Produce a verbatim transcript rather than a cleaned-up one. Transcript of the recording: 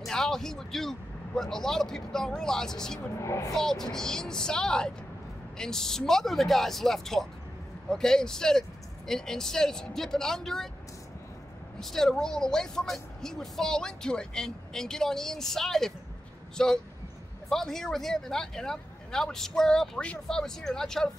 And how he would do what a lot of people don't realize is he would fall to the inside and smother the guy's left hook. Okay, instead of in, instead of dipping under it, instead of rolling away from it, he would fall into it and, and get on the inside of it. So if I'm here with him and I and I'm and I would square up, or even if I was here and I try to